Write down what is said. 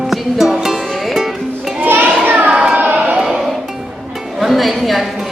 Dzień dobry. Dzień dobry. Mam na imię.